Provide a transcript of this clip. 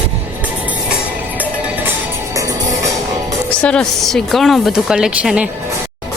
સરસ છે, ઘણું બધું કલેક્શન હે.